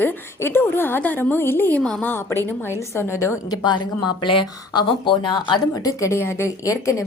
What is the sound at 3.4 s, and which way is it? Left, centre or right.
Speech, left.